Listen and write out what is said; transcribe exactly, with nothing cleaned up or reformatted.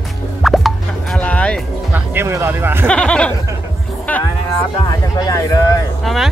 อะไร มาเกมมือต่อดีกว่า ได้นะครับได้จากตัวใหญ่เลย เอาไหม